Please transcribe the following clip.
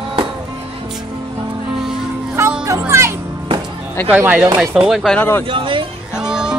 Không cấm quay. Anh quay mày đâu, mày xấu anh quay nó thôi.